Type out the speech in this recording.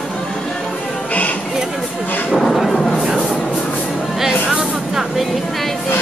Ja vind het goed. Alles wat staat menu krijgt.